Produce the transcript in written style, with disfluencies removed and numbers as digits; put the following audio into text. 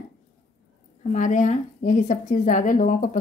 हमारे यहाँ यही सब चीज़ ज़्यादा लोगों को।